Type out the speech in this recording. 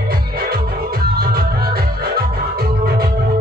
(no speech)